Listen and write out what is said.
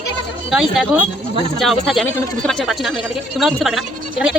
Guys দেখো যা অবস্থা, জ্যামের জন্য বুঝতে পারছি না, এখান থেকে তোমরাও বুঝতে পারবে না। এখানে একটা।